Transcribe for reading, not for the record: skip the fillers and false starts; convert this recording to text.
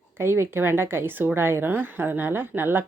கை வைக்க வேண்டாம், கை சூடாயிரும். அதனால் நல்லா.